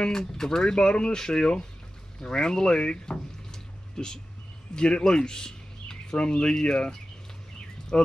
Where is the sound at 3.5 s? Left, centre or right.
Centre.